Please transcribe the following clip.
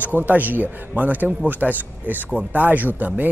Contagia, mas nós temos que mostrar esse contágio também.